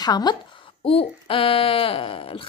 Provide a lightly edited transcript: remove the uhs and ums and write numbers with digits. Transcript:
حامض و.